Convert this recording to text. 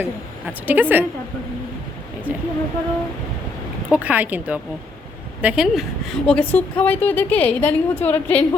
আচ্ছা ঠিক আছে। এই যে ও খায় কিন্তু আপু, দেখেন ওকে স্যুপ খাওয়াই তো এদেরকে, ইদানিং হচ্ছে ওরা ট্রেন।